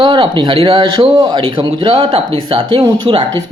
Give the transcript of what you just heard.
આપ નિહાળી રહ્યા છો અડીખમ ગુજરાત, આપની સાથે હું છું રાકેશ.